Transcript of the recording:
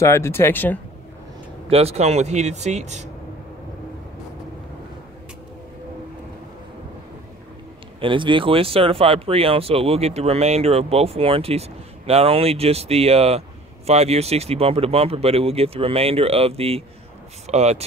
Side detection. Does come with heated seats. And this vehicle is certified pre-owned, so it will get the remainder of both warranties. Not only just the 5-year 60 bumper to bumper, but it will get the remainder of the